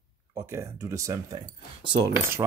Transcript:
Okay, do the same thing. So let's try.